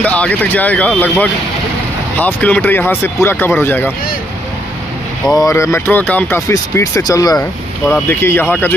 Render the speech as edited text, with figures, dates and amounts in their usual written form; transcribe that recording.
आगे तक जाएगा, लगभग हाफ किलोमीटर यहाँ से पूरा कवर हो जाएगा। और मेट्रो का काम काफ़ी स्पीड से चल रहा है। और आप देखिए यहाँ का जो